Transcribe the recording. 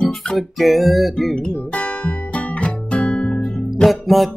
Forget you. Let my